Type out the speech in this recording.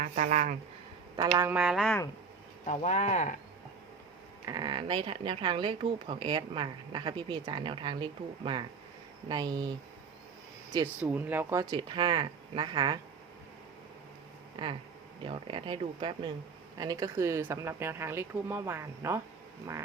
ตารางมาล่าง แต่ว่า ในแนวทางเลขธูปของแอดมานะคะ พี่ๆจ๋าแนวทางเลขธูปมา ใน 70 แล้วก็ 75 นะคะ เดี๋ยวแอดให้ดูแป๊บหนึ่งอันนี้ก็คือสำหรับแนวทางเลขธูปเมื่อวานเนาะมา